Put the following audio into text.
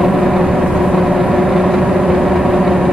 (no speech)